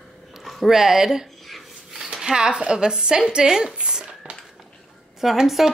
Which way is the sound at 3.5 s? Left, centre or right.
Centre.